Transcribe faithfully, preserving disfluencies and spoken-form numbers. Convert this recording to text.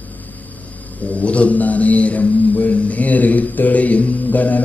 ഊതുന്ന നേരം വെണ്ണീറിൽ തെളിയും കനൽ.